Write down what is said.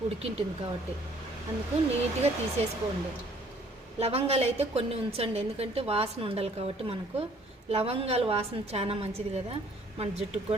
ఉడికింటుంది కాబట్టి. అందుకు నీట్గా తీసేసుకోండి. లవంగాలు అయితే కొన్ని ఉంచండి, ఎందుకంటే వాసన ఉండాలి కాబట్టి మనకు. లవంగాల వాసన చాలా మంచిది కదా మన జుట్టుకు కూడా.